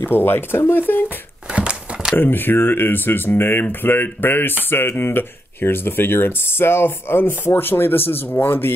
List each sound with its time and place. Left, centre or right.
0.0 s speech: left
1.0 s a sound: centre
2.1 s speech: left